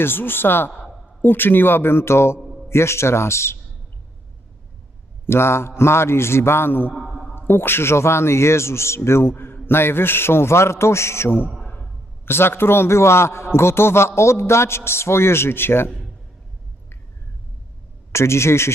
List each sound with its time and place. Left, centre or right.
0.0 s a man's voice: left
5.2 s a man's voice: left
6.9 s a sound: centre
7.3 s a man's voice: left
9.3 s a man's voice: left
12.2 s a man's voice: left
14.2 s a man's voice: left
18.1 s a man's voice: left